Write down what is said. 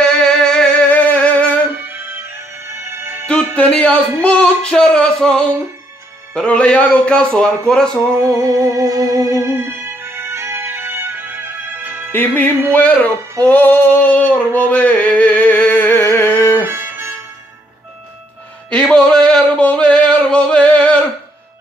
Tú tenías mucha razón, pero le hago caso al corazón. Y me muero por volver. Y volver, volver, volver.